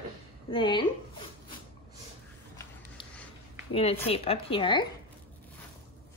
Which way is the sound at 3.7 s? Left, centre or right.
Left.